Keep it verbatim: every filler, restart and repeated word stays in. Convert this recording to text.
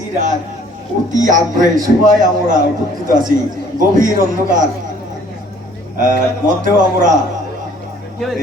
রাত অতি আগ্রহে সবাই আমরা উপকৃত আছি। গভীর অন্ধকার আহ, মধ্যেও আমরা।